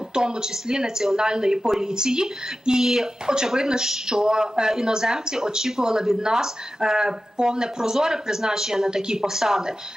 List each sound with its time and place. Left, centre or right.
0.1 s speech: centre